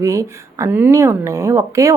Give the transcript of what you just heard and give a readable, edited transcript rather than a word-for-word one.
అన్నీ ఉన్నాయి. ఒకే.